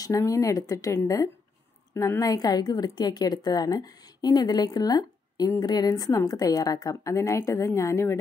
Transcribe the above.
കഷ്ണമീൻ എടുത്തിട്ടുണ്ട്. നന്നായി കഴുകി വൃത്തിയാക്കി എടുത്തതാണ്. ഇനി ഇതിലേക്കുള്ള ഇൻഗ്രീഡിയൻസ് നമുക്ക് തയ്യാറാക്കാം. അതിനായിട്ടിത് ഞാനിവിടെ